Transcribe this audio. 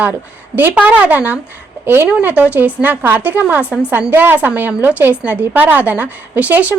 దీపారాధన ఏ నూనెతో చేసిన కార్తీక మాసం సంధ్యా సమయంలో చేసిన దీపారాధన విశేషం.